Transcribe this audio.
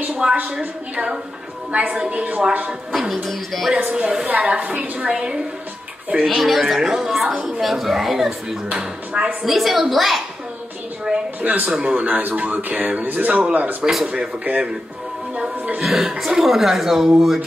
Dishwasher, you know, nice little dishwasher. We need to use that. What else we have? We got a refrigerator. Refrigerator. That's an old refrigerator. Nice. At least it was black. Clean refrigerator. We got some more nice wood cabinets. There's a whole lot of space up here for cabinets. You know, some more nice old wood.